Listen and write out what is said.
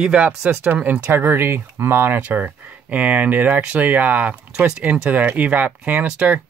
Evap System Integrity Monitor, and it actually twists into the evap canister.